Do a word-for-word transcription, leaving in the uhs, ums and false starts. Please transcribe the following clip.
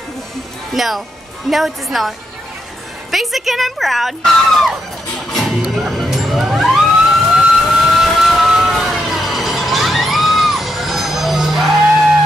No. No, it does not. Basic and I'm proud.